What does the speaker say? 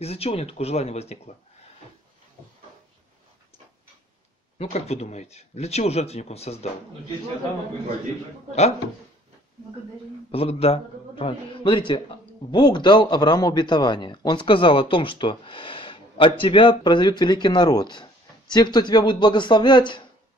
Из-за чего у него такое желание возникло? Ну, как вы думаете, для чего жертвенник он создал? Ну, дети Адама были. А? Благодарение. Да, правильно. Смотрите, Бог дал Аврааму обетование. Он сказал о том, что от тебя произойдет великий народ. Те, кто тебя будет благословлять,